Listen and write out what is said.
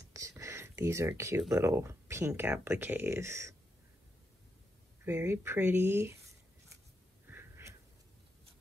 These are cute little pink appliques. Very pretty.